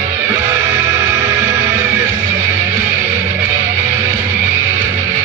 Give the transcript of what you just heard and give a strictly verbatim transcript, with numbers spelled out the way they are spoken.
(no speech)